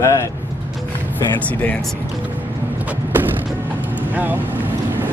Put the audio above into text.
That fancy dancy. Now,